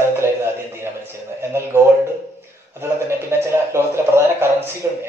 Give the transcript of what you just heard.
അടിസ്ഥാനത്തിലായിരുന്നു ആദ്യം തീരുമാനിച്ചിരുന്നത്. എന്നാൽ ഗോൾഡ്, അതുപോലെ തന്നെ പിന്നെ ചില ലോകത്തിലെ പ്രധാന കറൻസികൾ.